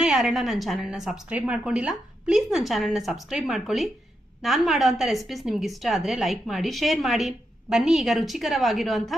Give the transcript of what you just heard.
ಯಾರೆಲ್ಲ ನನ್ನ ಚಾನಲ್ನ ಸಬ್ಸ್ಕ್ರೈಬ್ ಮಾಡ್ಕೊಂಡಿಲ್ಲ, ಪ್ಲೀಸ್ ನನ್ನ ಚಾನಲ್ನ ಸಬ್ಸ್ಕ್ರೈಬ್ ಮಾಡ್ಕೊಳ್ಳಿ. ನಾನು ಮಾಡೋವಂಥ ರೆಸಿಪೀಸ್ ನಿಮ್ಗೆ ಇಷ್ಟ ಆದರೆ ಲೈಕ್ ಮಾಡಿ, ಶೇರ್ ಮಾಡಿ. ಬನ್ನಿ, ಈಗ ರುಚಿಕರವಾಗಿರುವಂಥ